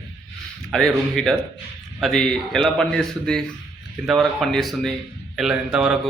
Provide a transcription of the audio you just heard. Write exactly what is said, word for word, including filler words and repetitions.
అదే room heater. అది ఎలా పనిచేస్తుంది, ఎంతవరకు పనిచేస్తుంది, ఎలా ఎంతవరకు.